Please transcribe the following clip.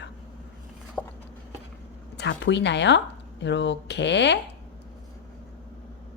자, 보이나요? 이렇게.